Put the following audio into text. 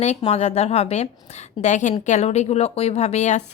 অনেক মজাদার হবে। দেখেন ক্যালোরিগুলো ওইভাবেই আছে।